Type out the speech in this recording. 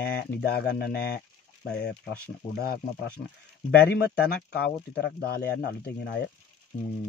නිදා ගන්න නෑ, ප්‍රශ්න ගොඩාක්ම ප්‍රශ්න. බැරිම තැනක් ආවොත් විතරක් දාලා යන්න අලුතෙන් එන අය.